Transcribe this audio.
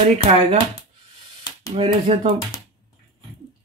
ही खाएगा, मेरे से तो।